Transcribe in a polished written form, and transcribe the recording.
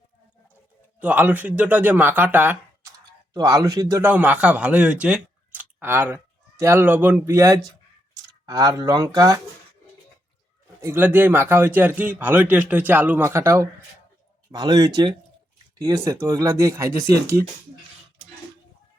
তো আলু সিদ্ধটা যে মাখাটা, তো আলু সিদ্ধটাও মাখা ভালোই হয়েছে। আর তেল, লবণ, পেঁয়াজ আর লঙ্কা এগুলো দিয়েই মাখা হয়েছে আর কি, ভালোই টেস্ট হয়েছে। আলু মাখাটাও ভালোই হয়েছে, ঠিক আছে। তো এগুলা দিয়ে খাইতেছি আর কি।